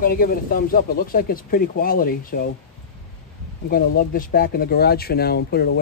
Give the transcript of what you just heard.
Going to give it a thumbs up. It looks like it's pretty quality, so I'm going to lug this back in the garage for now and put it away.